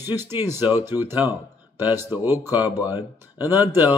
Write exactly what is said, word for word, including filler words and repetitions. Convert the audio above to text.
sixteen south through town, past the old car barn, and on down.